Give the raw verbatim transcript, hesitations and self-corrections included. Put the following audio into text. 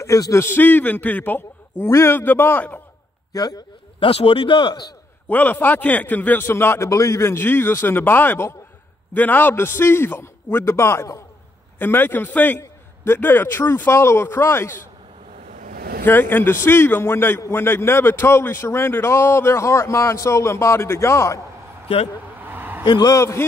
Is deceiving people with the Bible. Okay? That's what he does. Well, if I can't convince them not to believe in Jesus and the Bible, then I'll deceive them with the Bible and make them think that they're a true follower of Christ, okay, and deceive them when, they, when they've never totally surrendered all their heart, mind, soul, and body to God, okay, and love Him.